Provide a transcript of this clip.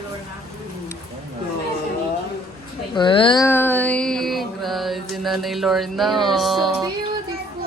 Ay, grabe si Nanay Lorna, oh.